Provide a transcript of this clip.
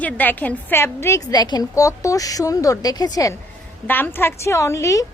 যে দেখেন ফ্যাব্রিক্স দেখেন কত সুন্দর, দেখেছেন? দাম থাকছে অনলি।